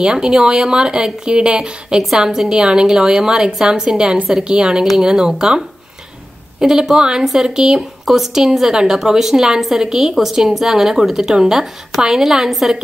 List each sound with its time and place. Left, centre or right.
0.0 s speech: centre
6.6 s speech: centre